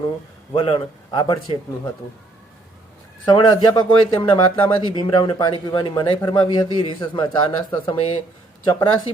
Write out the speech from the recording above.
વલણ આભડછેટનું હતું. સવર્ણ અધ્યાપકોએ તેમના માટલામાંથી ભીમરાવને પાણી પીવાની મનાઈ ફરમાવી હતી. રિસેસમાં ચા નાસ્તા સમયે ચપરાસી.